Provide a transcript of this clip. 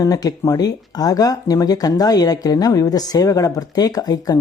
ಅನ್ನು ಕ್ಲಿಕ್ ಮಾಡಿ. ಆಗ ನಿಮಗೆ ಕಂದಾಯ ಇಲಾಖೆಯಲ್ಲಿನ ವಿವಿಧ ಸೇವೆಗಳ ಪ್ರತ್ಯೇಕ ಐಕನ್.